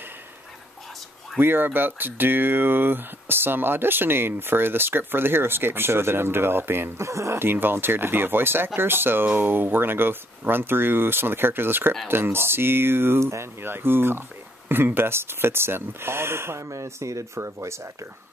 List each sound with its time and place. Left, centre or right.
1.4 s speech: right